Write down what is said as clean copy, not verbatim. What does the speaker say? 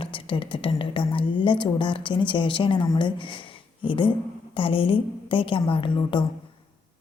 എടുത്തിട്ടുണ്ട് കേട്ടോ. നല്ല ചൂടാറിച്ചതിന് ശേഷമാണ് നമ്മൾ ഇത് തലയിൽ തേക്കാൻ പാടുള്ളൂ കേട്ടോ.